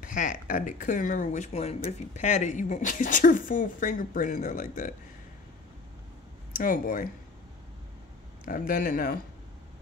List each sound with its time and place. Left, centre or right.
0.0 s speech: left
6.6 s speech: left
8.5 s speech: left